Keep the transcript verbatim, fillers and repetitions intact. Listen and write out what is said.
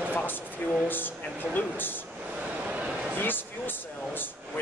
Fossil fuels and pollutes. These fuel cells